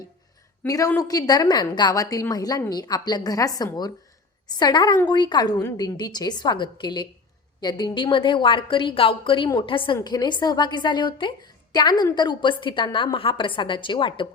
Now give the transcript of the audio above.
मिरवणुकीदरम्यान गावातील महिलांनी आपल्या घरासमोर सडा रांगोळी काढून दिंडीचे स्वागत केले. या दिंडीमध्ये वारकरी, गावकरी मोठ्या संख्येने सहभागी झाले होते. त्यानंतर उपस्थितांना महाप्रसादाचे वाटप.